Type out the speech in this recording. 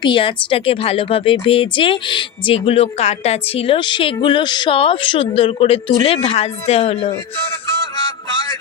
পেঁয়াজটাকে ভালোভাবে ভেজে যেগুলো কাটা ছিল সেগুলো সব সুন্দর করে তুলে ভাজতে হলো।